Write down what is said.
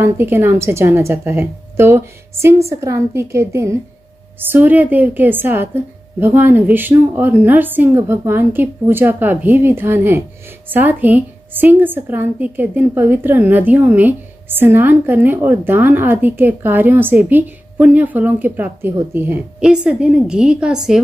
के नाम से जाना जाता है। तो सिंह संक्रांति के दिन सूर्य देव के साथ भगवान विष्णु और नरसिंह भगवान की पूजा का भी विधान है। साथ ही सिंह संक्रांति के दिन पवित्र नदियों में स्नान करने और दान आदि के कार्यों से भी पुण्य फलों की प्राप्ति होती है। इस दिन घी का सेवन।